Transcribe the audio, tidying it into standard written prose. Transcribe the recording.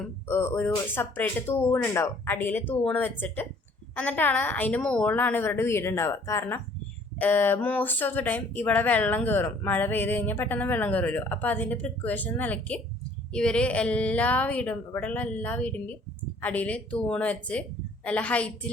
ഒരു സെപ്പറേറ്റ് തൂണുണ്ടാവും. അടിയിൽ തൂണ് വെച്ചിട്ട് എന്നിട്ടാണ് അതിന്റെ മുകളിലാണ് ഇവരുടെ വീടുണ്ടാവുക. കാരണം most of the time ഇവിടെ വെള്ളം കയറും. മഴ പെയ്ത് കഴിഞ്ഞാൽ പെട്ടെന്ന് വെള്ളം കയറുമല്ലോ. അപ്പോൾ അതിന്റെ പ്രിക്കോഷൻ നിലയ്ക്ക് ഇവർ എല്ലാ വീടും, ഇവിടെയുള്ള എല്ലാ വീടിന്റെയും അടിയിൽ തൂണ് വെച്ച് നല്ല ഹൈറ്റിൽ.